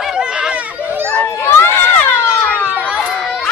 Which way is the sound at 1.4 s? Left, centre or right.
Left.